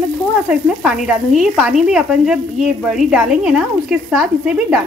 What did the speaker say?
मैं थोड़ा सा इसमें पानी डाल दूंगी। ये पानी भी अपन जब ये बड़ी डालेंगे ना उसके साथ इसे भी डाल।